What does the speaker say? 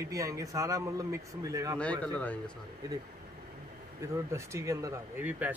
आएंगे, सारा मतलब मिक्स मिलेगा आपको ऐसे। नए कलर आएंगे सारे। ये देखो, ये थोड़ा डस्टी के अंदर आ गया, ये भी पैच।